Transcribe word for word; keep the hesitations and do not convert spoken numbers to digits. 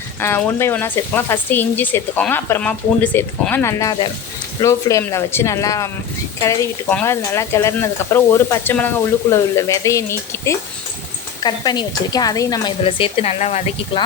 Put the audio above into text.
One by ஒன்னாக சேர்த்துக்கலாம். First இஞ்சி சேர்த்துக்கோங்க, அப்புறமா பூண்டு சேர்த்துக்கோங்க. நல்லா அதை லோ ஃப்ளேமில் வச்சு நல்லா கிளறி விட்டுக்கோங்க. அது நல்லா கிளறினதுக்கப்புறம் ஒரு பச்சை மிளகா உள்ளுக்குள்ளே உள்ள விதையை நீக்கிட்டு கட் பண்ணி வச்சுருக்கேன். அதையும் நம்ம இதில் சேர்த்து நல்லா வதக்கிக்கலாம்.